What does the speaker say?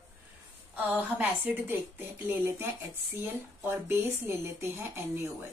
हम एसिड देखते हैं, ले लेते हैं HCl और बेस ले लेते हैं NaOH।